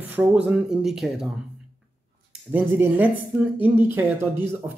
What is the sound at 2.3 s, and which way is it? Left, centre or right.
A woman's voice, centre.